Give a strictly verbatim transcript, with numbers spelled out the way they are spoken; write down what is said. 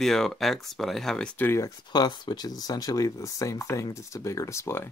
X, but I have a Studio X Plus, which is essentially the same thing, just a bigger display.